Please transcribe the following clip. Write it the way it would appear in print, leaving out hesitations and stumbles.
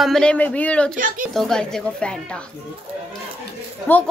कमरे में भीड़ हो चुकी। तो गाइस देखो फैंटा वो।